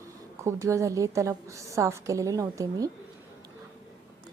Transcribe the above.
खूप दिवस झाले त्याला साफ केलेले नव्हते मी.